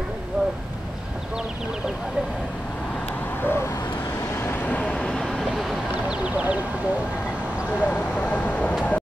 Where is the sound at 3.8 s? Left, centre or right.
Left.